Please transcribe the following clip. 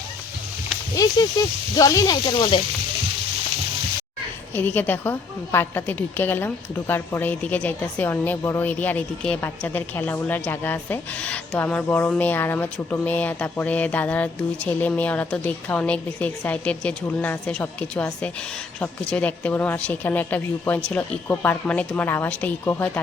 ইস ইস ইস, জলই নাই এটার মধ্যে। এদিকে দেখো পার্কটাতে ঢুকে গেলাম। ঢোকার পরে এদিকে যাইতেছে অনেক বড় এরিয়া, আর এদিকে বাচ্চাদের খেলাধুলার জায়গা আছে। তো আমার বড় মেয়ে আর আমার ছোট মেয়ে, তারপরে দাদার দুই ছেলে মেয়ে, ওরা তো দেখা অনেক বেশি এক্সাইটেড যে ঝুলনা আছে, সব কিছু আছে, সব কিছু দেখতে পারবো। আর সেখানে একটা ভিউ পয়েন্ট ছিল, ইকো পার্ক, মানে তোমার আওয়াজটা ইকো হয়।